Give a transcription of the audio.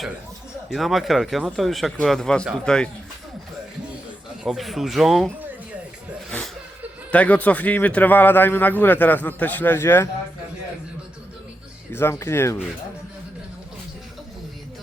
I na makrelkę. No to już akurat was tutaj obsłużą. Tego cofnijmy trewala, dajmy na górę teraz na te śledzie. I zamkniemy.